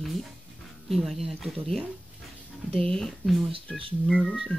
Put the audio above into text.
Y vayan al tutorial de nuestros nudos.